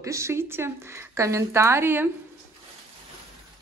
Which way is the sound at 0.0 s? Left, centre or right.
Centre.